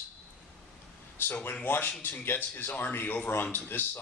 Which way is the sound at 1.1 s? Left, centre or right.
Left.